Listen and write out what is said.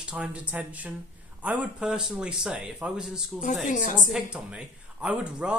Time detention. I would personally say, if I was in school today, if someone picked on me, I would rather.